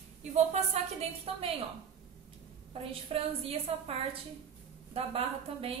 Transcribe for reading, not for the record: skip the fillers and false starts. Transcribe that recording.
E vou passar aqui dentro também, ó. Pra gente franzir essa parte da barra também.